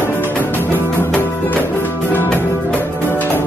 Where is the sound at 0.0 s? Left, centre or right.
Left.